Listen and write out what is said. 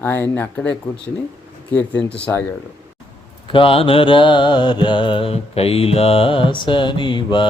ఆయన్ని అక్కడే కూర్చుని కీర్తించసాగాడు. కానరార కైలాస.